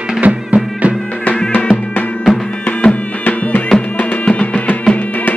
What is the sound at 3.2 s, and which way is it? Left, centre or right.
Music, left.